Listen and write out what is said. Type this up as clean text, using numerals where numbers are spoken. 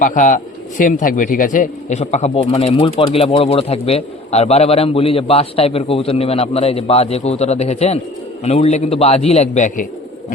পাখা সেম থাকবে, ঠিক আছে। এসব পাখা মানে মূল পরগিলা বড় বড় থাকবে। আর বারে বারে আমি বলি যে বাস টাইপের কবুতর নেবেন আপনারা। এই যে বা যে কবুতরটা দেখেছেন, মানে উড়লে কিন্তু বাজই লাগবে একে।